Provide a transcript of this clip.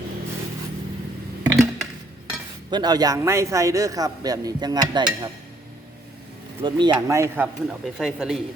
เพิ่นเอายางในใส่เด้อครับ แบบนี้จะงัดได้ครับ รถมียางในครับ เพิ่นเอาไปใส่สลี